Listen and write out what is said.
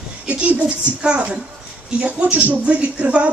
Який був цікавим. І я хочу, щоб ви відкривали.